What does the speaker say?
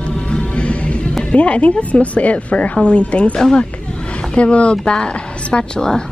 But yeah, I think that's mostly it for Halloween things. Oh look, they have a little bat spatula.